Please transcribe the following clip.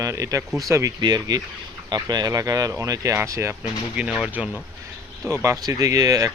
এটা খুচরা বিক্রি আর কি। আপনার এলাকার অনেকে আসে আপনার মুরগি নেওয়ার জন্য। তো ভাবছি যে গিয়ে।